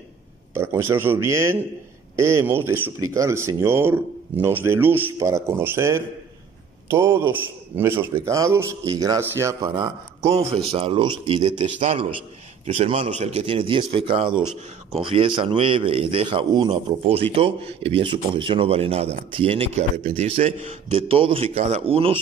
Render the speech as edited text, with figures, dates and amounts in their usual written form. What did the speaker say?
Para confesarlos bien, hemos de suplicar al Señor nos dé luz para conocer todos nuestros pecados y gracia para confesarlos y detestarlos. Entonces, hermanos, el que tiene 10 pecados, confiesa 9 y deja uno a propósito, y bien su confesión no vale nada. Tiene que arrepentirse de todos y cada uno.